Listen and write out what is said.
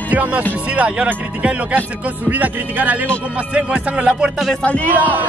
Iba más suicida y ahora criticar lo que hace con su vida, criticar al ego con más ego, esa no es la puerta de salida.